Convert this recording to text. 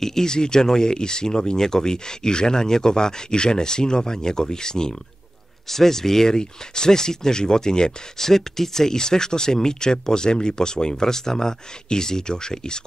I iziđe Noje i sinovi njegovi, i žena njegova, i žene sinova njegovih s njim. Sve zvijeri, sve sitne životinje, sve ptice i sve što se miče po zemlji po svojim vrstama, iziđoše iz.